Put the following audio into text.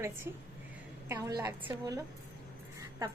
করেছি, কেমন লাগছে বলো?